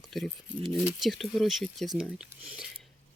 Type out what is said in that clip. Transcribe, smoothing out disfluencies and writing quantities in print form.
Ті, хто вирощують, ті знають.